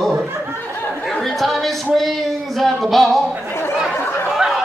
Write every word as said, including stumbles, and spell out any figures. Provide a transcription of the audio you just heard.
Every time he swings at the ball.